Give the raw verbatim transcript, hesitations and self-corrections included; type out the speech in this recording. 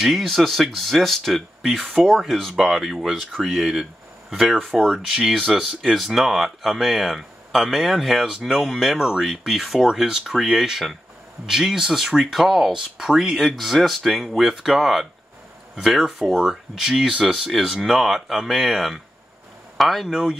Jesus existed before his body was created. Therefore, Jesus is not a man. A man has no memory before his creation. Jesus recalls pre-existing with God. Therefore, Jesus is not a man. I know